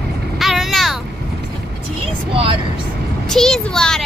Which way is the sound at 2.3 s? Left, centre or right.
Right.